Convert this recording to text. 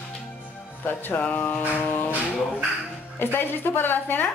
Tachán. ¿Estáis listos para la cena?